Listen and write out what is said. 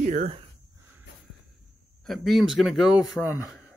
Here, that beam's going to go from